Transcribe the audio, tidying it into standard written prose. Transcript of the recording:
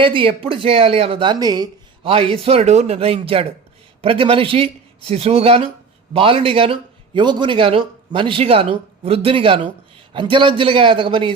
ఏది ఎప్పుడు చేయాలి అన్నదాన్ని ఆ ఈశ్వరుడు నిర్ణయించాడు. ప్రతి మనిషి శిశువుగాను, బాలునిగాను, యువకునిగాను, మనిషిగాను, వృద్ధునిగాను అంచెలంచెలుగా ఎదగమని.